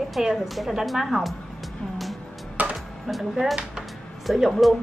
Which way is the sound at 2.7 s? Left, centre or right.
Centre.